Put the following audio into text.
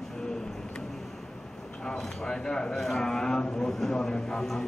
เอาไปได้แล้ว ครับโอ้สุดยอดเลยครับ